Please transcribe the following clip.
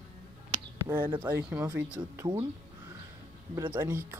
Wir haben jetzt eigentlich immer viel zu tun. Ich bin jetzt eigentlich.